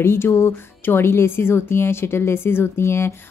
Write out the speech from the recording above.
जो चौड़ी लेसेस होती हैं, शटल लेसेस होती हैं।